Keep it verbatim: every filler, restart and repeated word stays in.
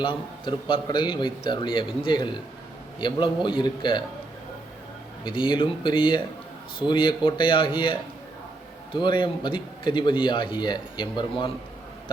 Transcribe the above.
திருப்பாற்கடலில் வைத்து அருளிய விஞ்சைகள் எவ்வளவோ இருக்க, விதியிலும் பெரிய சூரிய கோட்டையாகிய துவரையம்பதிக்கதிபதியாகிய எம்பெருமான்.